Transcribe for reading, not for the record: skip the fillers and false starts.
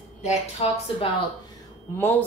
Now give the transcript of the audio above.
That talks about Moses.